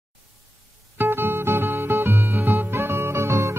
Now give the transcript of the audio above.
(no speech)